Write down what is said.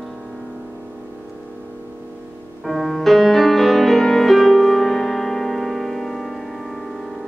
(no speech)